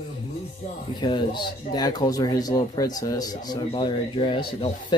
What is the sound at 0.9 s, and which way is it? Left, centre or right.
Speech, centre.